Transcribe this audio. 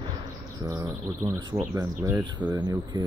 So we're going to swap them blades for the new K.